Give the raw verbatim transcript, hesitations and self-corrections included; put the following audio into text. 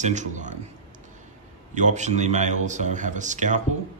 Central line. You optionally may also have a scalpel.